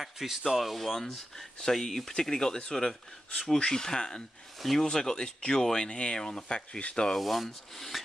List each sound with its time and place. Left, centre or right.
0.0 s speech: centre
4.6 s speech: centre
4.8 s speech: centre
7.2 s rub: centre
7.4 s speech: centre